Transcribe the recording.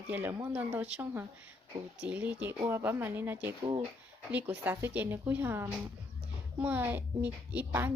Ces lawv muaj ntau ntau tshooj ho kuv txiv li ces ua pab mas li no ces kuj li kuv xav xwb ces nws kuj yog muaj ib pab.